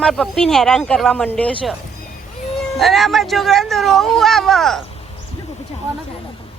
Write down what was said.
મારા પપ્પીને હેરાન કરવા માંડ્યો છે અને આમાં છોકરાને તો રોવું આવે.